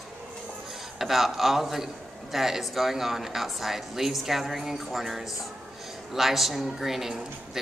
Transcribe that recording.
About all that is going on outside, leaves gathering in corners, lichen greening the